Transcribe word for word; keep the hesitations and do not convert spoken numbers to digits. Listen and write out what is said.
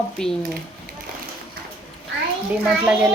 Shopping डीमार्टला गेल्या.